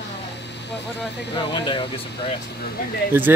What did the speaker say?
What do I think about? Well, one day I'll get some grass to grow here. Is